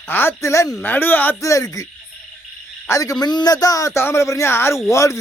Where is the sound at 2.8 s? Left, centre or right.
Left.